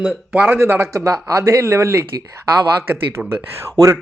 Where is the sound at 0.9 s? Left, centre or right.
Right.